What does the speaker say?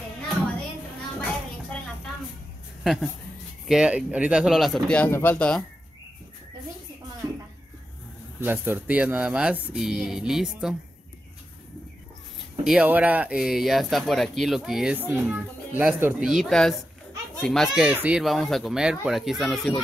Nada adentro, nada vaya a relinchar en la cama. Que ahorita solo las tortillas hacen falta, ¿verdad? Los niños se coman acá. Las tortillas nada más y listo. Y ahora ya está por aquí lo que es las tortillitas. Sin más que decir, vamos a comer. Por aquí están los hijos.